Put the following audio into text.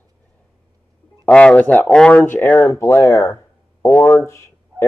Oh, is that orange Aaron Blair? Orange.